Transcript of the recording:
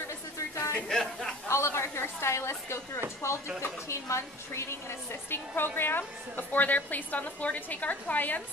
Services are done. All of our hairstylists go through a 12 to 15 month training and assisting program before they're placed on the floor to take our clients.